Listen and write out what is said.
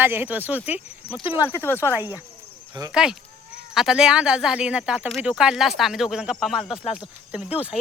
माझ्या इथवर सोडती, मग तुम्ही मला तिथवर सोडा या. काय आता लय अंदाज झाली ना, तर आता व्हिडिओ काढला असता, आम्ही दोघं जण गप्पा मारत बसला असतो. तुम्ही दिवसा.